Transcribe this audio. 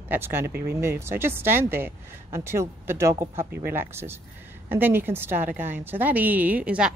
That's going to be removed. So just stand there until the dog or puppy relaxes, and then you can start again. So that ear is